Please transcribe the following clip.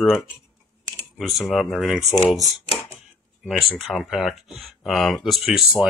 Through it, loosen it up, and everything folds nice and compact. This piece slides.